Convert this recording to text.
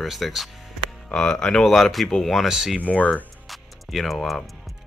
I know a lot of people want to see more, you know,